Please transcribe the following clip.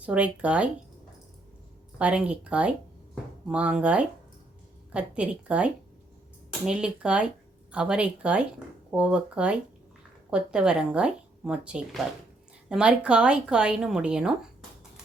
சுரைக்காய், பரங்கிக்காய், மாங்காய், கத்திரிக்காய், நெல்லிக்காய், அவரைக்காய், கோவக்காய், கொத்தவரங்காய், மொச்சைக்காய். இந்த மாதிரி காய் காய்னு முடியணும்.